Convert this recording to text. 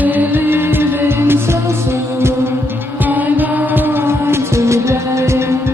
Leaving so soon, I know I'm to blame.